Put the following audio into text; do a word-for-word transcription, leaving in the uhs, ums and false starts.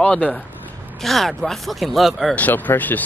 All the, God, bro, I fucking love Earth. So precious.